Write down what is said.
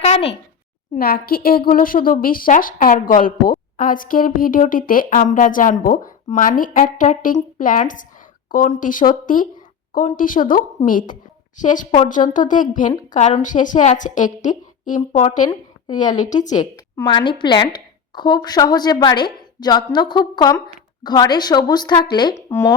আনে, নাকি এগুলো শুধু বিশ্বাস আর গল্প? আজকের ভিডিওটিতে আমরা জানব মানি অ্যাট্রাক্টিং প্ল্যান্টস কোনটি সত্যি, কোনটি শুধু মিথ। শেষ পর্যন্ত দেখবেন, কারণ শেষে আছে একটি important reality check. Money plant খুব সহজে বাড়ে, যত্ন খুব কম, ঘরে সবুজ থাকলে মন।